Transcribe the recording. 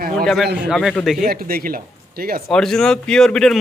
মুন্ডি আমি একটু দেখি। একটু দেখিলাম, ঠিক আছে। Original pure বিডের।